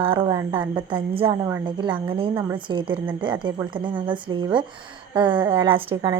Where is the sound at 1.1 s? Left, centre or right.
Right.